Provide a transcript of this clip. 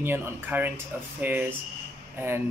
On current affairs and